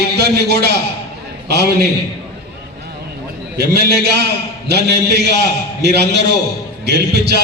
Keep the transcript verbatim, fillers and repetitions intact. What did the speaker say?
ఇద్దరిని కూడా ఆమెని ఎమ్మెల్యేగా, నన్ను ఎంపీగా మీరందరూ గెలిపించాలి.